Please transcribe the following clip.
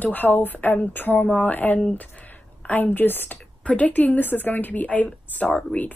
Health and trauma, and I'm just predicting this is going to be a 5-star read.